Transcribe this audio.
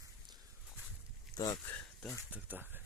Так.